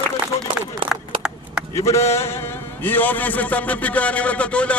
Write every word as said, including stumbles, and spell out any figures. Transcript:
പരിശോധിക്കും. ഇവിടെ ഈ ഓഫീസ് സ്തംഭിപ്പിക്കാൻ ഇവിടുത്തെ തൊഴിലാളി.